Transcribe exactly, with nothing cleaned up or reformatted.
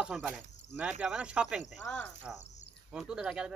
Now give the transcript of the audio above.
सुन पहले मैं पिया ना शॉपिंग ते। हां हां हुन तू दसा क्या।